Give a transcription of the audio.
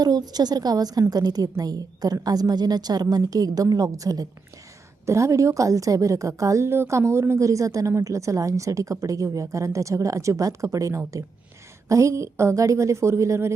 रोजच्यासारखा आवाज खणखणीत येत नाही आहे, कारण आज माझे ना चार मणके एकदम लॉक झालेत. तर हा व्हिडिओ कालचा आहे बरं का. काल कामावरून घरी जाताना म्हटलं चला अंशसाठी कपडे घेऊया, कारण त्याच्याकडे अजिबात कपडे नव्हते. काही गाडीवाले, फोर व्हीलरवाले.